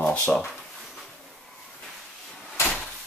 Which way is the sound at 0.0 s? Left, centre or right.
Left.